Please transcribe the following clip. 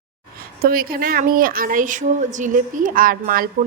তো এখানে আমি 250 জিলেপি আর মালপোয়া।